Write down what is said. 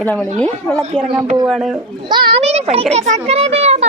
നമ്മളിനി വെള്ളത്തിൽ ഇറങ്ങാൻ പോവാണ്. ഭയങ്കര.